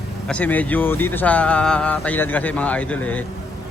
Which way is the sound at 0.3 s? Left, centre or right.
Centre.